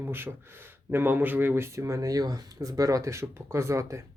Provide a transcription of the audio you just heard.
Тому що нема можливості в мене його збирати, щоб показати.